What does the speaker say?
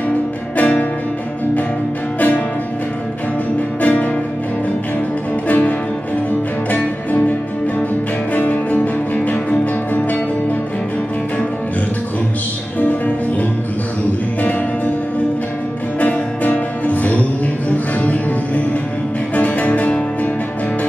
Над косом Волга хлынет, Волга хлынет.